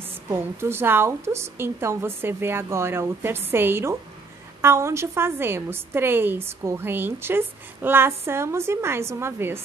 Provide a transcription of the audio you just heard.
Pontos altos, então você vê agora o terceiro, aonde fazemos 3 correntes, laçamos e mais uma vez.